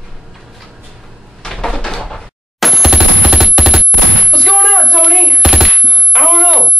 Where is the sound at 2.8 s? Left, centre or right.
Centre.